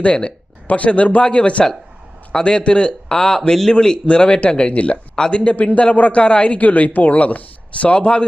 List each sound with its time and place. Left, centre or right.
0.0 s a man's voice: left
5.1 s speech: centre
5.5 s a man's voice: left